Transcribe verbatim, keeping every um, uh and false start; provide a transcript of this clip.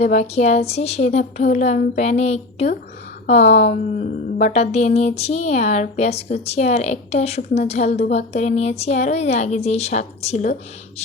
বাকি আছে। সেই ধাপটা হলো আমি প্যানে একটু বাটার দিয়ে নিয়েছি আর পেঁয়াজ কুচি আর একটা শুকনো ঝাল দুভাগ করে নিয়েছি, আর ওই আগে যেই শাক ছিল।